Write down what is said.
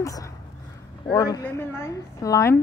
Or like lemon limes? Lime.